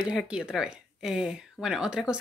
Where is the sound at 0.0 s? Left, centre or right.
Centre.